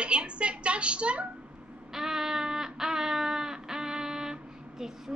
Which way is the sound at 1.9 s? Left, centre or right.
Centre.